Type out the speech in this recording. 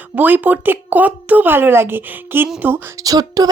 বই পড়তে কত ভালো লাগে, কিন্তু ছোট্ট।